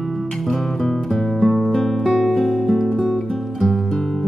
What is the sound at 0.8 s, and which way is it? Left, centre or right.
Music, centre.